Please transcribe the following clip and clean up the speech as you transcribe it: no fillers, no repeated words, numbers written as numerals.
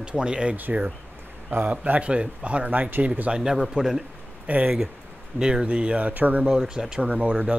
120 eggs here. Actually 119, because I never put an egg near the turner motor, because that turner motor does.